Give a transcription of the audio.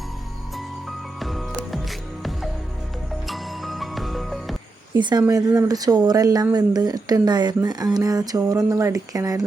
ഈ സമയത്ത് നമ്മുടെ ചോറെല്ലാം വെന്തിട്ടുണ്ടായിരുന്നു. അങ്ങനെ ആ ചോറൊന്ന് വടിക്കണമായിരുന്നു.